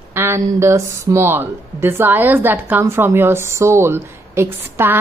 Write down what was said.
and small. Desires that come from your soul expand.